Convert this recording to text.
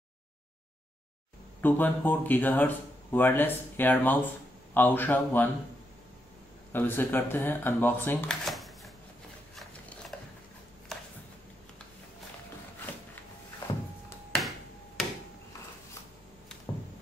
2.4 GHz wireless air mouse Aoosha 1। अब इसे करते हैं अनबॉक्सिंग।